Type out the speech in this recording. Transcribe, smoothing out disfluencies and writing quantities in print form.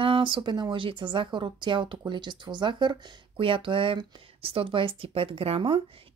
Една супена лъжица захар от цялото количество захар, която е 125 грама.